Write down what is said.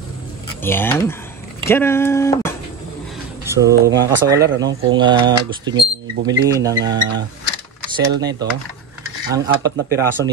Yan. Tcharan! So mga kasolar, ano, kung gusto niyo bumili ng cell na ito, ang apat na piraso.